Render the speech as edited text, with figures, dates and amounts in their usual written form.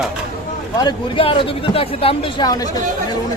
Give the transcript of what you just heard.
আরে ঘুরগে আর ভিতরে দাম বেশি অনেক।